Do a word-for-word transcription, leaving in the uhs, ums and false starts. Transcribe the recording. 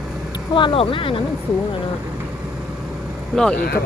เพราะว่าหลอกหน้านะมันสูงแล้วเนาะ หลอกอีกก็